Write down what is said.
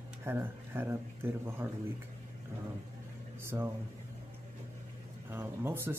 Had a bit of a hard week. Most of the